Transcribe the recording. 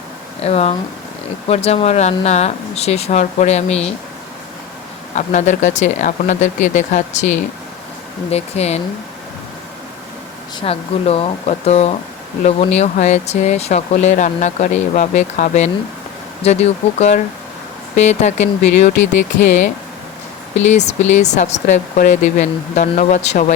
এবং এক পর্যায়ে আমার রান্না শেষ হওয়ার পরে আমি আপনাদেরকে দেখাচ্ছি। দেখেন শাকগুলো কত লোভনীয় হয়েছে। সকলে রান্না করে এভাবে খাবেন। যদি উপকার পেয়ে থাকেন ভিডিওটি দেখে, please please subscribe করে দিবেন। ধন্যবাদ সবাই।